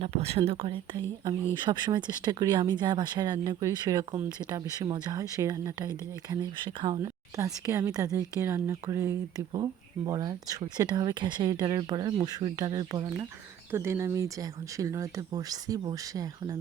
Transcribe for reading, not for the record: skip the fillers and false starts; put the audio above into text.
পছন্দ করে, তাই আমি সবসময় চেষ্টা করি আমি যা বাসায় রান্না করি সেরকম যেটা বেশি মজা হয় সেই রান্নাটা এদের এখানে বসে খাওয়ানো। তো আজকে আমি তাদেরকে রান্না করে দিব বড়ার ঝোল, সেটা হবে খেসারি ডালের বড়া, মসুর ডালের বড়া না। তো দেন আমি যে এখন শিলনোড়াতে বসছি, বসে এখন আমি।